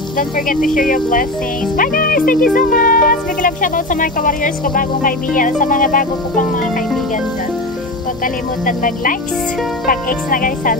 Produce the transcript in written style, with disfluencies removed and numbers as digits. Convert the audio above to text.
Don't forget to share your blessings. Bye guys! Thank you so much! Big love shoutout sa mga ka-warriors ko, bagong kaibigan, sa mga bago ko pang mga kaibigan dyan. Huwag kalimutan mag-likes. Pag-X na guys ha.